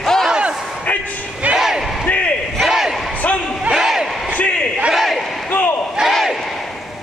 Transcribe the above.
1、2、3、4、5。